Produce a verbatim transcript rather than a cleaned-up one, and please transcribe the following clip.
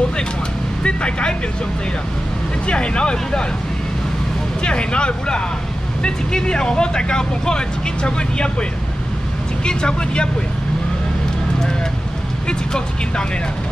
细看，这大家彼边上济啦，这正现老的母仔啦，正现老的母仔啊，这一斤你若外口大家有看，一斤超过二百八啦，一斤超过二百八，你一个一斤重的啦。